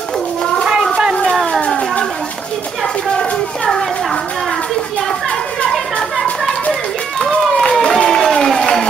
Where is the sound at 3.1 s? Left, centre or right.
Left.